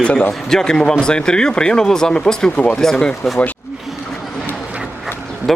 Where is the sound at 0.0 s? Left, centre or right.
Left.